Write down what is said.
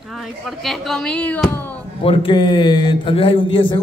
Ay, ¿por qué es conmigo? Porque tal vez hay un 10 segundos.